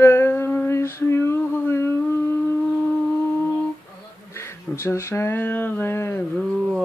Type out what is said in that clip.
Just.